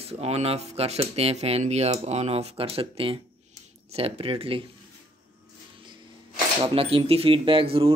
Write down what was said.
On off कर सकते हैं, फ़ैन भी आप ऑन ऑफ कर सकते हैं सेपरेटली। तो अपना कीमती फीडबैक ज़रूर।